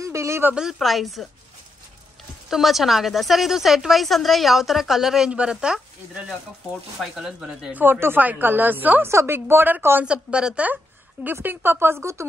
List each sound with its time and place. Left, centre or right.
0.0 s a sound: right
0.7 s a woman's voice: centre
2.5 s a woman's voice: centre
7.7 s speech: right
9.0 s speech: right
10.0 s speech: centre
11.4 s speech: right